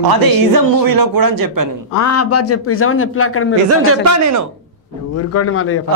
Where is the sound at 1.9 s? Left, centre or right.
Left.